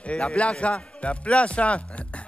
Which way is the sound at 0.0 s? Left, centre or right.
Left.